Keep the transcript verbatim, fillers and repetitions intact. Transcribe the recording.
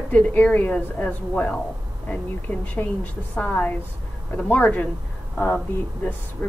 Areas as well, and you can change the size or the margin of the this.